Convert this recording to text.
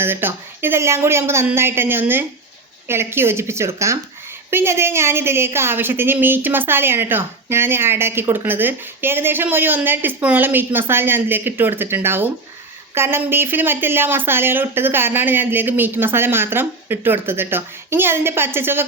കേട്ടോ. ഇതെല്ലാം കൂടി നമുക്ക് നന്നായിട്ട് തന്നെ ഒന്ന് ഇളക്കി യോജിപ്പിച്ച് കൊടുക്കാം. പിന്നെ അതേ ഞാനിതിലേക്ക് ആവശ്യത്തിന് മീറ്റ് മസാലയാണ് കേട്ടോ ഞാൻ ആഡാക്കി കൊടുക്കുന്നത്. ഏകദേശം ഒരു 1.5 ടീസ്പൂണോളം മീറ്റ് മസാല ഞാൻ ഇതിലേക്ക് ഇട്ട് കൊടുത്തിട്ടുണ്ടാവും. കാരണം ബീഫിൽ മറ്റെല്ലാ മസാലകളും ഇട്ടത് കാരണമാണ് ഞാൻ ഇതിലേക്ക് മീറ്റ് മസാല മാത്രം ഇട്ട് കൊടുത്തത് കേട്ടോ. ഇനി അതിന്റെ പച്ചച്ചുവ.